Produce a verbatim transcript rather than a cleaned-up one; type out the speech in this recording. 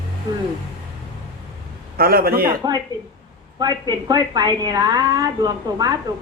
อืม เอาแล้วบัดนี้ มันก็ค่อยเป็น ค่อยเป็นค่อยไปนี่ล่ะดวงโตมาโต